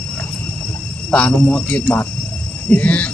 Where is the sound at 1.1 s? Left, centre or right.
Centre.